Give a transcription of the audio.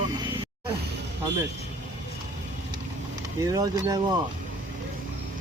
రమేష్. ఈరోజు మేము